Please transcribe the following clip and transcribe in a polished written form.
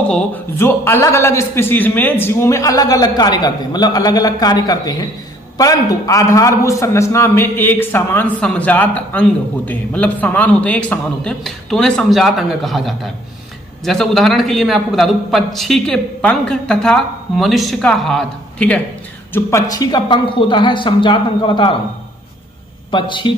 को जो अलग अलग स्पीसीज में, जीवों में अलग अलग कार्य करते हैं, मतलब अलग अलग कार्य करते हैं, परंतु आधारभूत संरचना में एक समान समजात अंग होते हैं, मतलब समान होते हैं, एक समान होते हैं, तो उन्हें समजात अंग कहा जाता है। जैसे उदाहरण के लिए मैं आपको बता दूं, पक्षी के पंख तथा मनुष्य का हाथ, ठीक है, जो पक्षी का पंख होता है, समजात अंग का बता रहा हूं, पक्षी।